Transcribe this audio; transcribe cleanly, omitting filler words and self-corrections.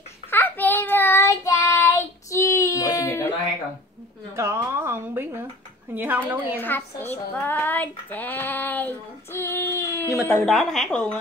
Happy birthday to you. Bữa sinh nhật đó nó hát không? Có, không biết nữa. Hình như không đâu nghe nữa. Happy birthday to you. Nhưng mà từ đó nó hát luôn á.